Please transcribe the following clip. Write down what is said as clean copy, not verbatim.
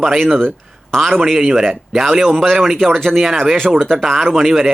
പറയുന്നത് 6 മണി കഴിഞ്ഞ് വരാൻ. രാവിലെ 9:30 മണിക്ക് അവിടെ ചെന്ന് ഞാൻ അപേക്ഷ കൊടുത്തിട്ട് 6 മണി വരെ.